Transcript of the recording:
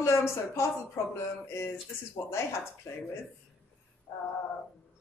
So part of the problem is this is what they had to play with.